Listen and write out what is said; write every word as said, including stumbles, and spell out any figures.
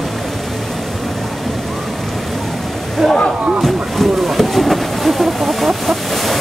Kurwa.